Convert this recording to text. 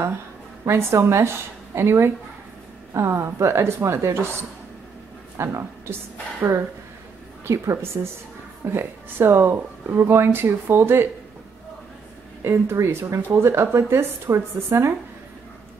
Rhinestone mesh anyway, but I just want it there just, I don't know, just for cute purposes. Okay, so we're going to fold it in three. So we're going to fold it up like this towards the center.